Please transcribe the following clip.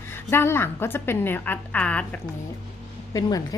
ด้านหลังก็จะเป็นแนว art art แบบนี้ เป็นเหมือน